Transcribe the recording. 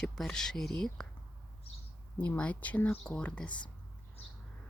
Перший рік, Німеччина, Кордес.